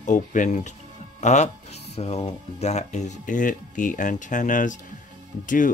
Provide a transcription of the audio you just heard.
opened up. So that is it. The antennas do